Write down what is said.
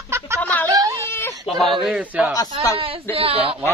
Pamali. Pamali ya. Astaga.